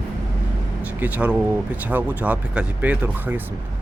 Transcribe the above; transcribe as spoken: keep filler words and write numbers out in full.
집게차로 폐차하고 저 앞에까지 빼도록 하겠습니다.